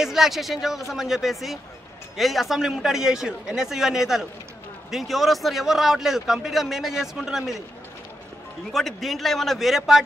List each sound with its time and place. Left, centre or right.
0.0 s a man's voice: centre
8.7 s a man's voice: centre